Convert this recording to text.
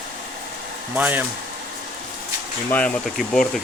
Маємо. І маємо такий бортик.